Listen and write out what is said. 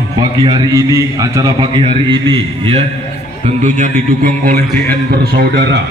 Pagi hari ini, acara pagi hari ini ya, tentunya didukung oleh DN Bersaudara.